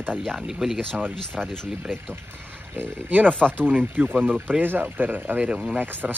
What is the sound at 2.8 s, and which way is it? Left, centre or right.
Speech, right.